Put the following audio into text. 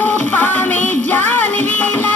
بھاویں جان وی۔